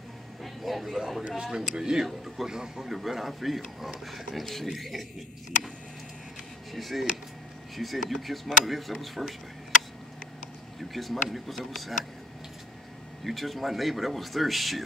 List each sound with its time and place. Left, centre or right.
0.4 s a sound: centre
0.8 s a man's voice: centre
6.7 s speech: centre
10.8 s speech: centre
13.2 s speech: centre